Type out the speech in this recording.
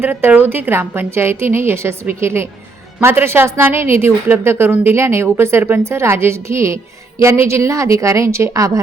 तळोधी ग्रामपंचायतीने यशस्वी केले. मात्र शासनाने निधी उपलब्ध करून दिल्याने उपसरपंच राजेश घिये यांनी जिल्हाधिकाऱ्यांचे आभार.